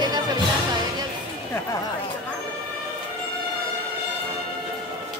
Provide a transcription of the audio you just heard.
Gasolinas aéreas.